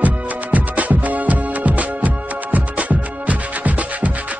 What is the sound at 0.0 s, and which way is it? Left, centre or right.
Music, right.